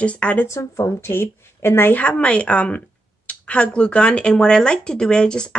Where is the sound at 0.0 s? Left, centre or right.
Left.